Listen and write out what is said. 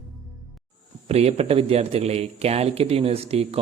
പ്രിയപ്പെട്ട വിദ്യാർത്ഥികളെ, കാലിക്കറ്റ് യൂണിവേഴ്സിറ്റി.